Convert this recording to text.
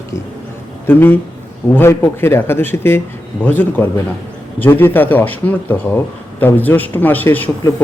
কি। তুমি উভয় পক্ষের একাদশীতে ভোজন করবে না। যদি তাতে অসমর্থ হও, তবে জ্যৈষ্ঠ মাসের শুক্ল।